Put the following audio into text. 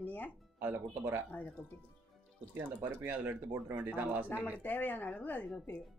அதில் குத்த போகிற. அதில் கொட்டி குத்தி அந்த பருப்பையும் அதில் எடுத்து போட்டுற வேண்டியதான் வாசனை. நமக்கு தேவையான அளவு அதில்.